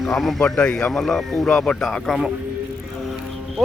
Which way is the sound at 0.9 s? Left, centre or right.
Centre.